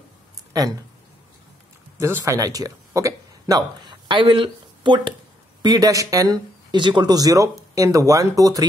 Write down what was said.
n. This is finite here. Okay, now I will put P dash n is equal to 0 in the 1, 2, 3.